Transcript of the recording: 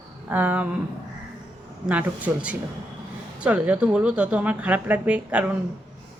নাটক চলছিল। চলো, যত বলবো তত আমার খারাপ লাগবে, কারণ।